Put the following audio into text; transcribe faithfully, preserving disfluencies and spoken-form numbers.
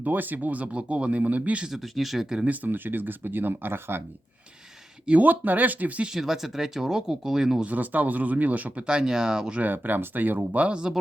Досі був заблокований монобільшістю, точніше, керівництвом на чолі з господином Арахамії. І от нарешті в січні двадцять третього року, коли, ну, зростало зрозуміло, що питання вже прям стає руба.